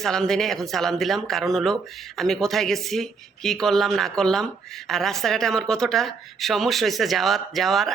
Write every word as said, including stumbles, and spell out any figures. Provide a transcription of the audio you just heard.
সালাম দিই, এখন সালাম দিলাম। কারণ হলো আমি কোথায় গেছি, কি করলাম না করলাম, আর রাস্তাঘাটে আমার কতটা সমস্যা হয়েছে যাওয়া যাওয়ার।